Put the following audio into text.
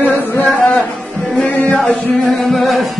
Gözlerinin yaşını.